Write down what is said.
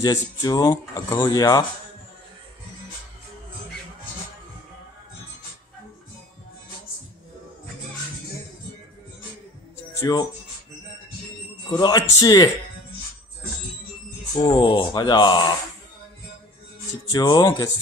이제 집중. 아까 거기야. 집중. 그렇지. 오, 가자. 집중. 계속.